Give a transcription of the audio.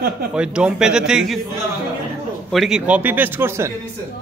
ওই ডোম পেজের থেকে কি ওইটা কি কপি পেস্ট করছেন?